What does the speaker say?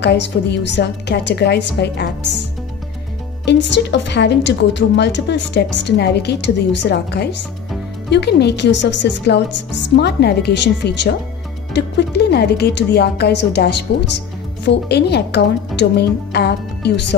Archives for the user categorized by apps. Instead of having to go through multiple steps to navigate to the user archives, you can make use of SysCloud's smart navigation feature to quickly navigate to the archives or dashboards for any account, domain, app, user,